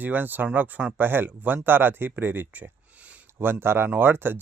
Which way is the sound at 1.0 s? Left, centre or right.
Right.